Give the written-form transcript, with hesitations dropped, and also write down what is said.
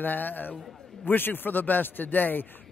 Wishing for the best today.